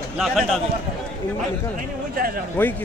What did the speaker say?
लाखन डाबी। वही।